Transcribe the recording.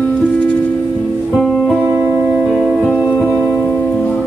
(no speech)